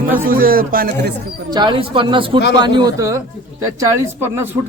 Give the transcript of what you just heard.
40-50 फूट पाणी होतं. त्या 40-50 फूट.